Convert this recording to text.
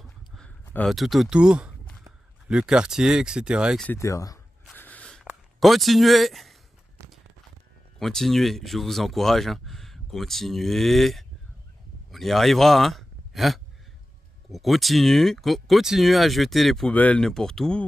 Tout autour, le quartier, etc., etc. Continuez. Continuez, je vous encourage. Hein. Continuez. On y arrivera. Hein. Hein? On continue. Continuez à jeter les poubelles n'importe où.